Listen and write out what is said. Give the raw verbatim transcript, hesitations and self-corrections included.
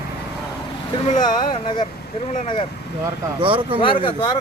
Tirumala Nagar, Tirumala Nagar. Dwaraka. Dwaraka. Dwaraka.